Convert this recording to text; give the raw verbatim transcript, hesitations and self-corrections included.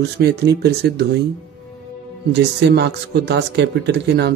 रूस में इतनी प्रसिद्ध हुई जिससे मार्क्स को दास कैपिटल के नाम।